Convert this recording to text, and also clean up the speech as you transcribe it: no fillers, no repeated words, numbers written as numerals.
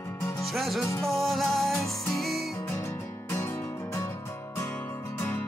Treasure's all I see.